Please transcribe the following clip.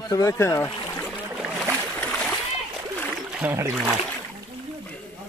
这边看啊。